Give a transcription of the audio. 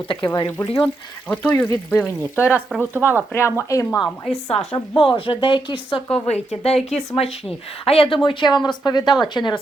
Таке варю бульйон, готую відбивні. Той раз приготувала прямо: ей, мама, ей, Саша, Боже, деякі ж соковиті, деякі смачні. А я думаю, чи я вам розповідала, чи не.